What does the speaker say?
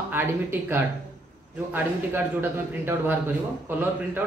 Admit card, ଯେଉଁ admit card ଯେଉଁଟା ତୁମେ ପ୍ରିଣ୍ଟ ଆଉଟ୍ ବାହାର କରିବ, colour print out.